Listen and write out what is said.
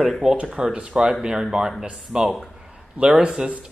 Critic Walter Kerr described Mary Martin as smoke. Lyricist